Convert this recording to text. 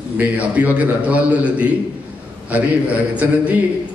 මේ අපි වගේ රටවල් වලදී හරි එතනදී.